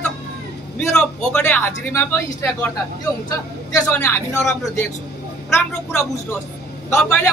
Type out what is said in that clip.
मेरो फोकटे हाजिरीमा पो स्ट्राइक गर्दा त्यो हुन्छ। त्यसो भने हामी नराम्रो देख्छौँ। राम्रो कुरा बुझ्नुहोस् तपाईँले।